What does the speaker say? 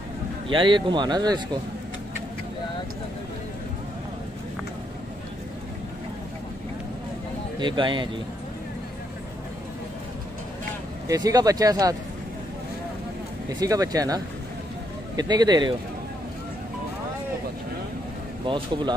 यार ये घुमाना जरा इसको। ये गायें हैं जी। इसी का बच्चा है साथ, इसी का बच्चा है ना? कितने के दे रहे हो? बॉस को बुला।